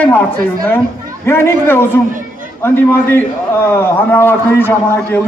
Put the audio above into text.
Հարցեր ունեն, միայն ինքն է ուզում ընդդիմադիր հանրահավաքների ժամանակ ելույթ։